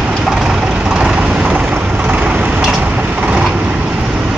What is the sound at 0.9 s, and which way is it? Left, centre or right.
Vehicle, centre.